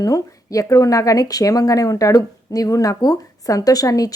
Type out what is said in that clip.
ఎక్కడ ఉన్నా కానీ క్షేమంగానే ఉంటాడు. నీవు నాకు సంతోషాన్ని.